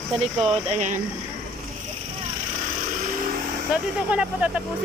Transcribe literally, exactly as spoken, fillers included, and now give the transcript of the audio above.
Sa likod, ayan. So dito ko na po tatapusin.